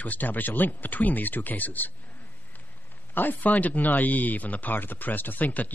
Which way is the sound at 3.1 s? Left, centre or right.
Left.